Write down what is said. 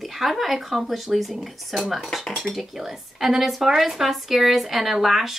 How do I accomplish losing so much? It's ridiculous. And then as far as mascaras and a lash